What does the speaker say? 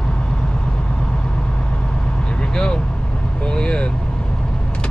Here we go, pulling in.